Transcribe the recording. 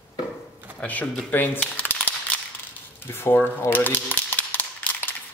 I shook the paint before already.